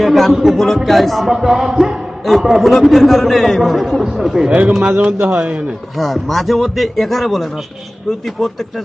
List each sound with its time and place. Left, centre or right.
0.0 s a man's voice: centre
4.4 s speech: right
6.0 s a man's voice: centre